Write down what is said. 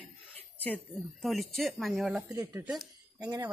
തൊലിച്ച് മഞ്ഞവെള്ളത്തിലിട്ടിട്ട് എങ്ങനെ.